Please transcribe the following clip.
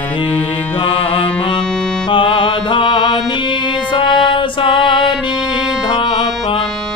रे गा मा पा धा नी सा सा नी धा पा।